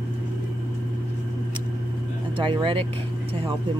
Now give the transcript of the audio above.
A diuretic to help him.